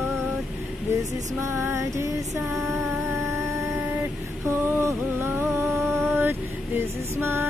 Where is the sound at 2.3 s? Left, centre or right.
Right.